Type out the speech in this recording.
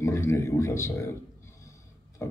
Mržnje i užasa, jel?